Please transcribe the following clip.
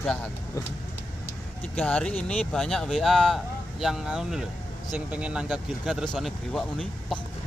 Gah aku. 3 hari ini banyak WA yang anu lho, sing pengen nanggap Gilga terus wani brewok ngene. Poh.